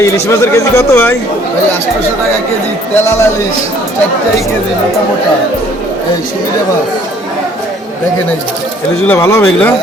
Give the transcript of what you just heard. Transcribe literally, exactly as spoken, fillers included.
ইলিশ মাছের কেজি কত ভাই? ভাই আটশো টাকা কেজি, তেলাল ইলিশ চারটাই কেজি, মোটা মোটা। এই সুবিধা মাছ দেখেন, এই ইলিশগুলো ভালো হবে এগুলো?